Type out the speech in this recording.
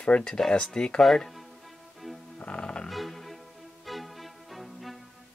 To the SD card.